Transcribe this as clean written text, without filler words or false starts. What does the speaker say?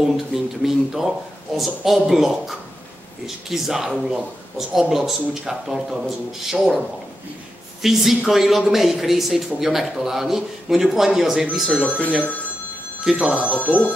Pont, mint minta, az ablak, és kizárólag az ablak szócskát tartalmazó sorban fizikailag melyik részét fogja megtalálni, mondjuk annyi azért viszonylag könnyen kitalálható.